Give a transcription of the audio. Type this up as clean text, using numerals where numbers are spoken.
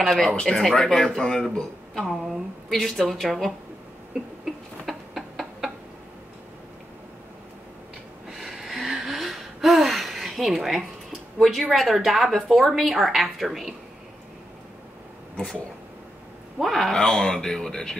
Of it. I would stand right there in front of the bullet. Oh, you're still in trouble. Anyway, would you rather die before me or after me? Before. Why? I don't want to deal with that shit.